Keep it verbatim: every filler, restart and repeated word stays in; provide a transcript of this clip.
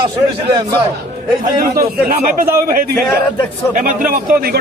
না মাইপে যাও ভাই দিবে। এমার দুটা মাপতো।